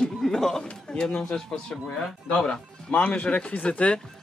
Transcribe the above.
No. Jedną rzecz potrzebuję. Dobra, mam już rekwizyty.